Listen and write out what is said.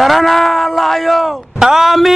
Darana Allahayo. Aamiin.